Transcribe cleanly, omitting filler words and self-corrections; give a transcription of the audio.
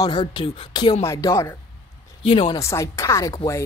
her to kill my daughter, you know, in a psychotic way.